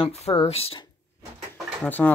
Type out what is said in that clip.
First. That's not